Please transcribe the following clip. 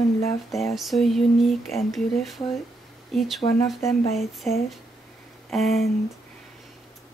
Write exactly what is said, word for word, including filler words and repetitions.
In love. They are so unique and beautiful, each one of them by itself. And.